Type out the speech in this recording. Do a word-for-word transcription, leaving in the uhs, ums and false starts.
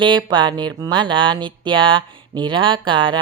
ಲೇಪ ನಿರ್ಮಲ ನಿತ್ಯ ನಿರಾಕಾರ.